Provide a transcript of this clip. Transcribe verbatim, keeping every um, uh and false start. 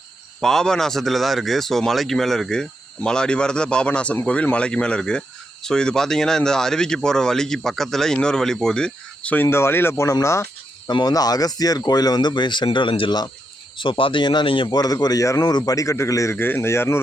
பாபநாசத்தில் தான் இருக்குது. ஸோ மலைக்கு மேலே இருக்குது. மலை அடிவாரத்தில் பாபநாசம் கோவில் மலைக்கு மேலே இருக்குது. ஸோ இது பார்த்தீங்கன்னா இந்த அருவிக்கு போகிற வழிக்கு பக்கத்தில் இன்னொரு வழி போகுது. ஸோ இந்த வழியில் போனோம்னா நம்ம வந்து அகஸ்தியர் கோயிலை வந்து போய் சென்றடைஞ்சிடலாம். ஸோ பார்த்தீங்கன்னா நீங்கள் போகிறதுக்கு ஒரு இரநூறு படிக்கட்டுகள் இருக்குது. இந்த இரநூறு.